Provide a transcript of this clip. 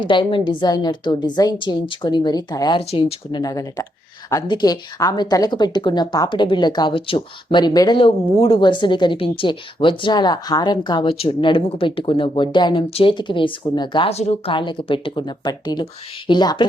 Diamond డిజైనర్తో design చేయించుకొని మరి తయారు చేయించుకున్న నగలట. అందుకే ఆమె తలకు పెట్టుకున్న పాపడ బిళ్ళ కావచ్చు, మరి మెడలో 3 వరుసలు కనిపించే వజ్రాల హారం కావచ్చు, నడుముకు పెట్టుకున్న వడ్డాణం, చేతికి వేసుకున్న గాజులు, కాళ్లకు పెట్టుకున్న పట్టీలు, ఇలా.